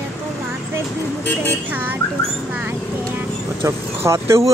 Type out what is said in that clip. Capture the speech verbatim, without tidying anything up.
को वहाँ पे भी मुक्के था तो मारते हैं। अच्छा, खाते हुए।